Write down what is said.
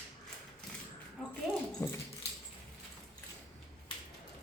Okay. Okay.